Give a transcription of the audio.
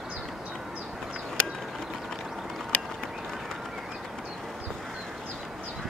(no speech)